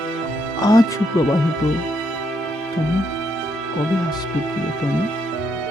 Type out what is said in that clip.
আজও প্রবাহিত। তুমি কবে আসবে প্রিয়তম?